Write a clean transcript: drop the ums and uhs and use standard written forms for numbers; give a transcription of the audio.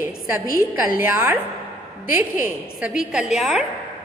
सभी कल्याण देखें, सभी कल्याण।